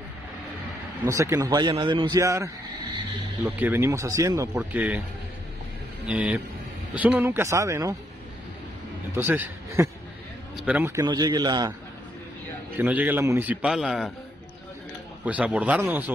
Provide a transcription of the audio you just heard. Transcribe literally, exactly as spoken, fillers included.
No sé que nos vayan a denunciar lo que venimos haciendo, porque eh, pues uno nunca sabe, ¿no? Entonces esperamos que no llegue la que no llegue la municipal a pues abordarnos.